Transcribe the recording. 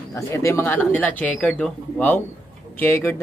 Tapos ito yung mga anak nila, checkered oh. Wow. Checkered.